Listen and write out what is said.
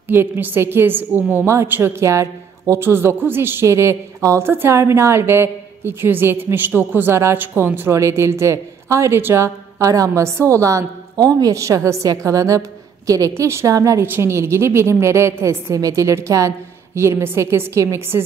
78 umuma açık yer, 39 iş yeri, 6 terminal ve 279 araç kontrol edildi. Ayrıca aranması olan 11 şahıs yakalanıp gerekli işlemler için ilgili birimlere teslim edilirken 28 kimliksiz